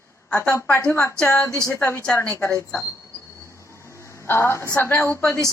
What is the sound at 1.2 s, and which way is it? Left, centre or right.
Speech, left.